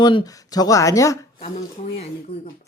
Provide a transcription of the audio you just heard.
저거 아니야? 까만 콩이 아니고 이거.